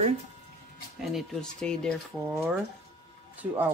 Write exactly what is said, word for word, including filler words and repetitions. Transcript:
And it will stay there for two hours.